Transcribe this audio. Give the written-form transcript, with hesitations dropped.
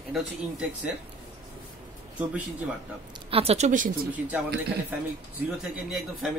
এটা হচ্ছে ইনটেক্সের 24 ইঞ্চি বাথটাব। আচ্ছা, 24 ইঞ্চি। 24 ইঞ্চি। আমাদের এখানে ফ্যামিলি 0 থেকে নিয়ে একদম ফ্যামিলি।